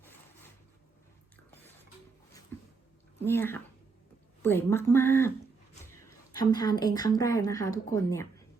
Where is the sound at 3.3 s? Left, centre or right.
Centre.